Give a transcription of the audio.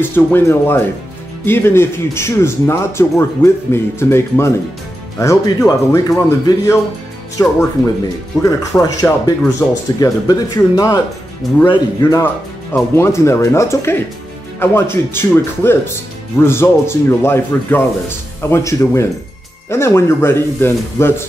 To win in life, even if you choose not to work with me to make money. I hope you do. I have a link around the video. Start working with me. We're going to crush out big results together. But if you're not ready, you're not wanting that right now, that's okay. I want you to eclipse results in your life regardless. I want you to win. And then when you're ready, then let's